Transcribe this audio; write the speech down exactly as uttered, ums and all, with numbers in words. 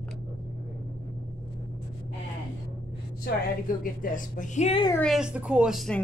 And sorry, I had to go get this. But here is the coolest thing.